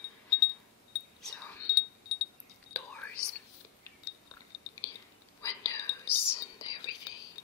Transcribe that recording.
So, doors, windows, and everything.